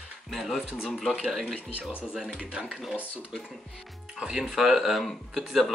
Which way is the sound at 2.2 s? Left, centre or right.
Right.